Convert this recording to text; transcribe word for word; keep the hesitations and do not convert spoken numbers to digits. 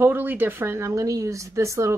Totally different. I'm gonna use this little